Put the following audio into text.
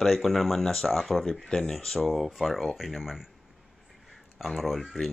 Try ko naman na sa Acro Rip 10 eh. So far okay naman ang roll print.